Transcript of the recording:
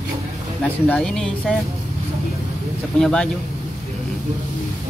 Langsung dah ini saya punya baju.